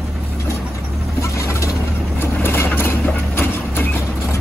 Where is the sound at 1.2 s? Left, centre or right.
Left.